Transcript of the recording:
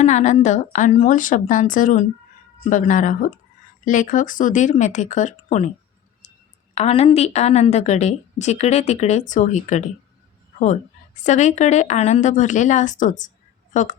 आनंद अनमोल शब्दांचं ऋण बघणार आहोत. लेखक सुधीर मेथेकर, पुणे. आनंदी आनंद गडे, जिकडे तिकडे चोहीकडे. होय, सगळीकडे आनंद भरलेला असतोच. फक्त.